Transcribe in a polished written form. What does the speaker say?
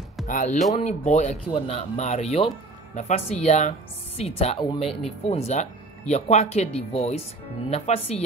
Lonely Boy akiwa na Mario. Nafasi ya sita Umenifunza ya kwake D Voice. Nafasi